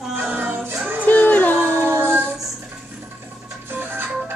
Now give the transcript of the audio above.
Toodles!